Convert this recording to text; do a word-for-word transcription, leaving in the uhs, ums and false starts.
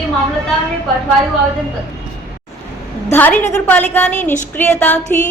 મામલતદારને પાઠવાયું આવેદનપત્ર. ધારી નગરપાલિકાની નિષ્ક્રિયતાથી.